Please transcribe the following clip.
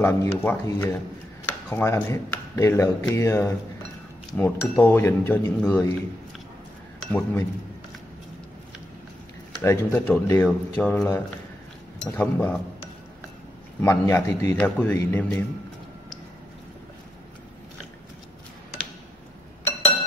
Làm nhiều quá thì không ai ăn hết. Đây là một cái tô dành cho những người một mình. Đây chúng ta trộn đều cho là nó thấm vào. Mặn nhạt thì tùy theo quý vị nêm nếm.